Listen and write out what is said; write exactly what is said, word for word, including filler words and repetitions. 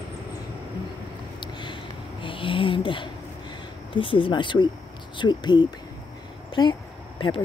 And uh, this is my sweet, sweet pea plant pepper.